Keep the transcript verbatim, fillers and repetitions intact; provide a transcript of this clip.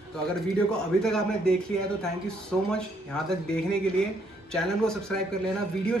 तो अगर वीडियो को अभी तक आपने देख लिया है तो thank you so much यहाँ तक देखने के लिए। चैनल को सब्सक्राइब कर लेना, वीडियो।